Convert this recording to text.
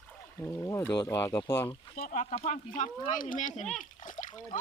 โอ้ยโดดออกกระพอง โดดออกกระพองสีชอบไล่ให้แม่ใช่ไหม